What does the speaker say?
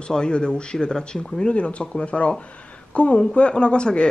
So, io devo uscire tra 5 minuti, non so come farò. Comunque, una cosa che